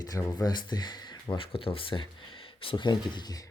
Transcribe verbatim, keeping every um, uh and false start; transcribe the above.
Треба вести, важко то все. Сухенькі такі.